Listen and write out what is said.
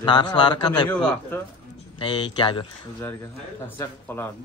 Narxlari qanday? Vaqti Ey, gap yo'q. O'zlariga tavsiya qilib qolardim.